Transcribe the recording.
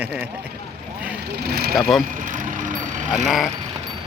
ครับผม อันน่า